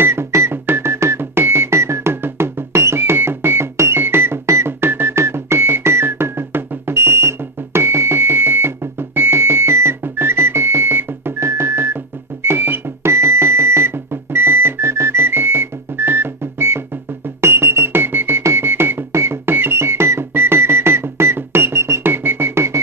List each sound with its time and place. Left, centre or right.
0.0 s music: right
19.1 s music: right